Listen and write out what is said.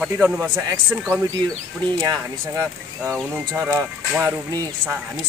खटिरहनु भएको छ। Action committee पनि यहाँ हामीसँग हुनुहुन्छ र उहाँहरू पनि हामी।